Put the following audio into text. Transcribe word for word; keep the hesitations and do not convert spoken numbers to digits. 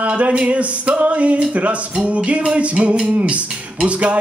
Не стоит распугивать муз, пускай.